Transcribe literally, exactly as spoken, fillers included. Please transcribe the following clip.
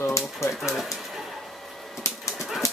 Quickly.